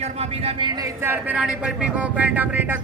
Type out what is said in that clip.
Pizza, Pirani, Pulpy, Penta, Preta.